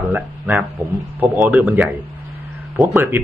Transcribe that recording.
แล้วนะครับผมพบออเดอร์มันใหญ่ ผมเปิดปิด